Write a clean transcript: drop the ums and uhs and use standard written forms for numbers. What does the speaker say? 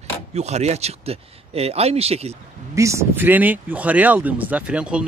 Yukarıya çıktı. Aynı şekilde biz freni yukarıya aldığımızda, fren kolunu